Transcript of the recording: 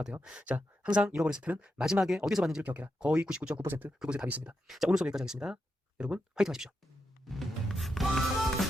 같아요. 자, 항상 잃어버렸을 때는 마지막에 어디서 봤는지를 기억해라. 거의 99.9% 그곳에 답이 있습니다. 자, 오늘 수업 여기까지 하겠습니다. 여러분 화이팅 하십시오.